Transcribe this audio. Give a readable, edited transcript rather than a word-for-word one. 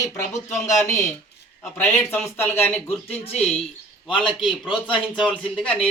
ప్రభుత్వం కానీ ప్రైవేట్ సంస్థలు కానీ గుర్తించి వాళ్ళకి ప్రోత్సహించవలసిందిగా.